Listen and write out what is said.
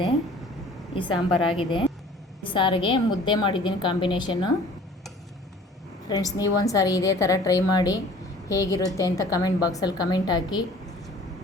ಈ ಸಾಂಬಾರಾಗಿದೆ. ಈ ಸಾರಿಗೆ ಮುದ್ದೆ ಮಾಡಿದ್ದೀನಿ ಕಾಂಬಿನೇಷನ್ನು. ಫ್ರೆಂಡ್ಸ್, ನೀವು ಒಂದು ಸಾರಿ ಇದೇ ಥರ ಟ್ರೈ ಮಾಡಿ ಹೇಗಿರುತ್ತೆ ಅಂತ ಕಮೆಂಟ್ ಬಾಕ್ಸಲ್ಲಿ ಕಮೆಂಟ್ ಹಾಕಿ.